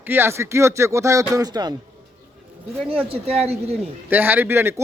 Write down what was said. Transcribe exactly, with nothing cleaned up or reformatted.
কি আজকে কি হচ্ছে, কোথায় হচ্ছে অনুষ্ঠান? বিরিয়ানি হচ্ছে, তেহারি বিরিয়ানি। তেহারি বিরিয়ানি।